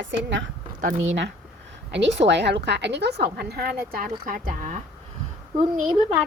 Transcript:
เส้นนะ ตอนนี้นะ อันนี้สวยค่ะลูกค้า อันนี้ก็2,500นะจ๊ะลูกค้าจ๋า รุ่นนี้พี่ปา